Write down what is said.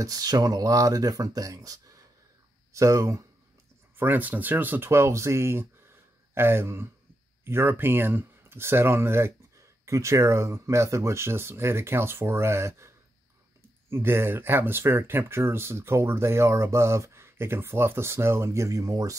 It's showing a lot of different things. So, for instance, here's the 12Z European set on the Kuchera method, which just it accounts for the atmospheric temperatures. The colder they are above, it can fluff the snow and give you more